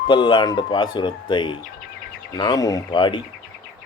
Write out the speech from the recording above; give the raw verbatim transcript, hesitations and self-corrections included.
பல்லாண்டு பாசுரத்தை நாமும் பாடி.